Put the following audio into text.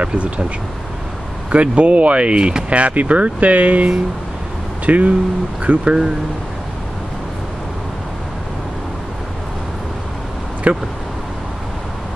His attention. Good boy. Happy birthday to Cooper. Cooper.